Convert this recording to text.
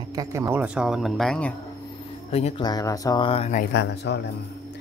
Các cái mẫu lò xo bên mình bán nha. Thứ nhất là lò xo này là lò xo làm.